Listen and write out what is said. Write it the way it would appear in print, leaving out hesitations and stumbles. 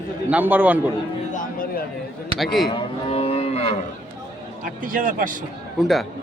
Number one গরু নাকি? 38,500। কোনটা?